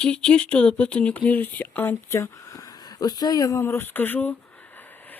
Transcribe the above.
Ті, що записані в книжці Антя. Усе я вам розкажу.